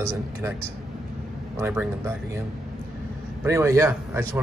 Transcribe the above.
Doesn't connect when I bring them back again. But anyway, yeah, I just want